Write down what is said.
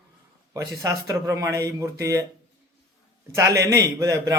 પછી શાસ્ત્ર પ્રમાણે એ મૂર્તિ ચાલે નહીં બધા.